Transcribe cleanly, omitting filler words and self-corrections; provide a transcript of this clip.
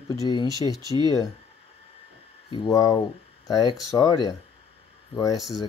De enxertia igual da Exória, igual essas